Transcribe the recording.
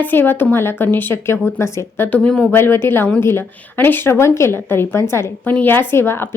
सेवा तुम्हाला करणे शक्य होत नसेल तर तुम्ही मोबाईलवरती लावून दिलं आणि श्रवण केलं तरी पण चालेल, पण या सेवा आपल्या.